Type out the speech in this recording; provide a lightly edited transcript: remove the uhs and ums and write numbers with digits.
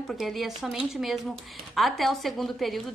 Porque ali é somente mesmo até o segundo período.